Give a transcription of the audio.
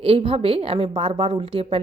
এইভাবেই আমি বারবার উল্টিয়ে।